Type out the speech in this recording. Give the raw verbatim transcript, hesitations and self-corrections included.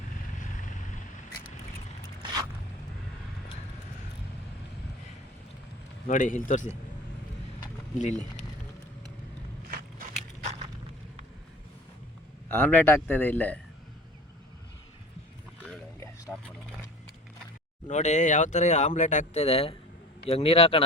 ನೋಡಿ, ಇಲ್ಲಿ ತೋರಿಸಿ, ಇಲ್ಲಿ ಇಲ್ಲಿ ಆಮ್ಲೆಟ್ ಆಗ್ತಾಯಿದೆ ಇಲ್ಲೇ. ಹಂಗೆ ಸ್ಟಾಪ್ ಮಾಡು. ನೋಡಿ, ಯಾವ ಥರ ಆಮ್ಲೆಟ್ ಆಗ್ತಾಯಿದೆ. ಇವಾಗ ನೀರು ಹಾಕೋಣ.